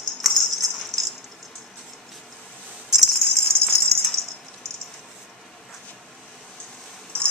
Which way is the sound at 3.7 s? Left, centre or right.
Centre.